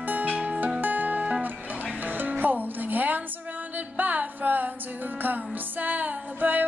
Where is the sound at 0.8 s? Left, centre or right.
Right.